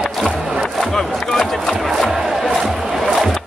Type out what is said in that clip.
内側行ってみて。